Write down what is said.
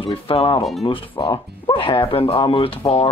We fell out on Mustafar. What happened on Mustafar?